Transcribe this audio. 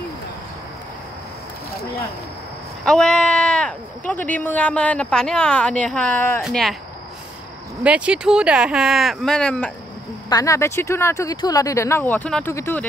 အဝဲ ကျီကဒံမုၢ်ဂၤမၢနပာ်န့ၢ်အီၤန့ၣ်ဟါန့ၣ် ဘဲဆံထူဒီးဟါ မၢ ပာ်န့ၢ်ဘဲဆံထူနီၢ်ထူကံထူလီၤဒုဒီး နီၢ်ကဝီၤထူနီၢ်ထူကံထူဒီး